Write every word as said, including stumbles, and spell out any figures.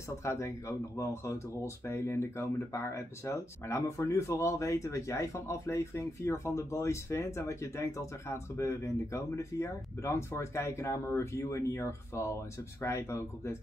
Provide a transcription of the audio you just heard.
Dat gaat denk ik ook nog wel een grote rol spelen in de komende paar episodes. Maar laat me voor nu vooral weten wat jij van aflevering vier van The Boys vindt en wat je denkt dat er gaat gebeuren in de komende vier. Bedankt voor het kijken naar mijn review in ieder geval en subscribe ook op dit.